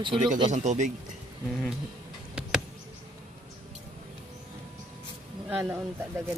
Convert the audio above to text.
Tubig kagawas ang tubig. Ana unta dagan.